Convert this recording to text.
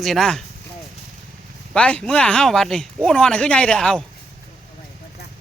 สินะ ไปเมื่อเฮาบัดนี่ อู้ หน่อน่ะคือใหญ่แต่เอา เอาไว้ก่อนจ้ะ